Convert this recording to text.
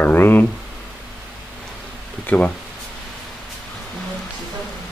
Room. 비켜봐.